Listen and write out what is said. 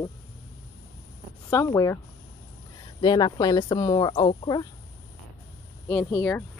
Somewhere. Then I planted some more okra in here.